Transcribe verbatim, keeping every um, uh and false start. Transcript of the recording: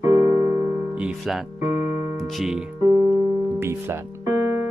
E flat, G, B flat.